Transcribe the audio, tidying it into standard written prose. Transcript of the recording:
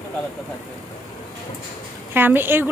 কালারটা থাকবে। হ্যাঁ, আমি এইগুলো।